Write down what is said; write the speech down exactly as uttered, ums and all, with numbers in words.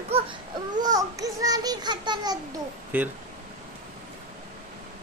को वो कृष्णा नहीं खाता लड्डू। फिर?